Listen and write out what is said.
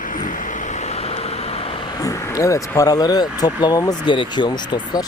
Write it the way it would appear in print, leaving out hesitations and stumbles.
Evet, paraları toplamamız gerekiyormuş dostlar.